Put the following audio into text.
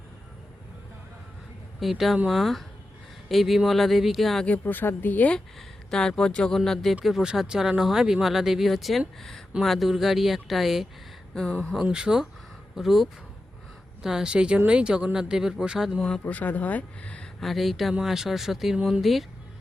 এটা মা, এই বিমলা দেবীকে আগে প্রসাদ দিয়ে তারপর জগন্নাথ দেবকে প্রসাদ চড়ানো হয়। বিমলা দেবী হচ্ছেন মা দুর্গারই একটা অংশ রূপ, তা সেই জন্যই জগন্নাথ দেবের প্রসাদ মহাপ্রসাদ হয়। আর এইটা মা সরস্বতীর মন্দির।